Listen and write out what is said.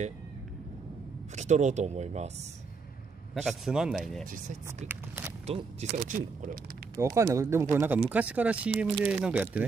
拭き取ろうと思います。なんかつまんないね。実際落ちんのこれは。わかんない。でもこれなんか昔から CM でなんかやってない？